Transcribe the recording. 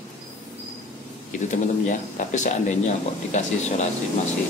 Itu teman-teman ya. Tapi seandainya kok dikasih isolasi masih